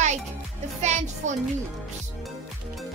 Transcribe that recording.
Like Defense for Noobs.